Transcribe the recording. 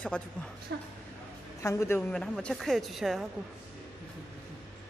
하셔가지고 당구대 오면 한번 체크해 주셔야 하고.